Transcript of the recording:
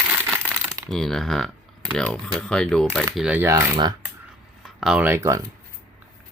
นี่นะฮะ เดี๋ยวค่อยๆดูไปทีละอย่างนะ เอาอะไรก่อน